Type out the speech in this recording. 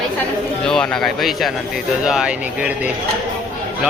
જોવાના કાંઈ પૈસા નથી. તો જો આ એની ગીર્દી.